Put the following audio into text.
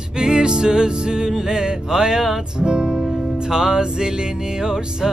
Bir sözünle hayat tazeleniyorsa.